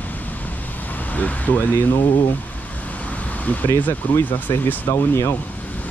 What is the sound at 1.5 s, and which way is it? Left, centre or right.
Speech, left.